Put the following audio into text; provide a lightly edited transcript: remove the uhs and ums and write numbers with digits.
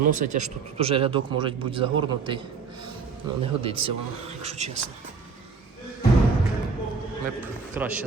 Носить аж тут уже рядок може бути загорнутий. Ну, не годиться воно, якщо чесно. Ми б краще.